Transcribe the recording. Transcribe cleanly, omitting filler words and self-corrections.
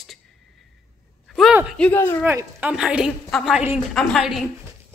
Whoa, you guys are right. I'm hiding. I'm hiding. I'm hiding.